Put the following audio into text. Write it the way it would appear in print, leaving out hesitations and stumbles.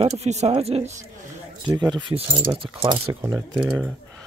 Got a few sizes. Do got a few sizes. That's a classic one right there.